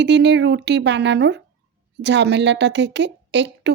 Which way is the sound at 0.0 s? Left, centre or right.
Right.